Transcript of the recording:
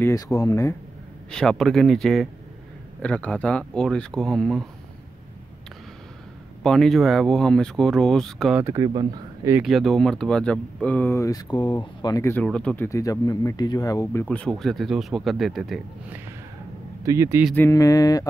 लिए इसको हमने शापर के नीचे रखा था और इसको हम पानी जो है वो हम इसको रोज़ का तकरीबन 1 या 2 मरतबा जब इसको पानी की ज़रूरत होती थी, जब मिट्टी जो है वो बिल्कुल सूख जाती थी उस वक्त देते थे। तो ये 30 दिन में।